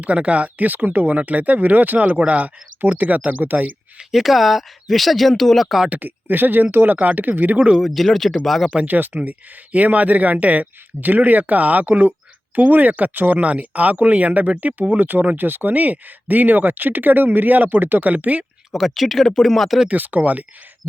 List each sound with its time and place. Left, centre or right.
0.0 s speech: right
2.0 s speech: right
2.8 s speech: right
4.1 s speech: centre
5.9 s speech: right
7.8 s speech: centre
8.9 s speech: right
9.7 s speech: right
15.4 s speech: right
18.7 s speech: centre
20.0 s speech: right